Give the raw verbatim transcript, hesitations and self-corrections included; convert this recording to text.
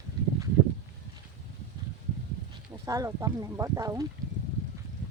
તો ચાલો તમને બતાવું.